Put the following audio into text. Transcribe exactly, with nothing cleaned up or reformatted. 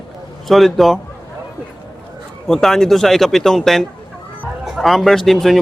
Solid to. Puntahan nyo to sa ikapitong tent. Amber's Dimsum.